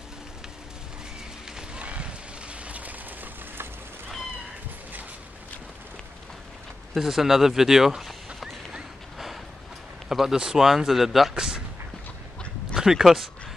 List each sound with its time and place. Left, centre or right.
1.8 s a sound: right
7.0 s speech: centre
10.0 s speech: centre
11.3 s speech: centre
12.7 s speech: centre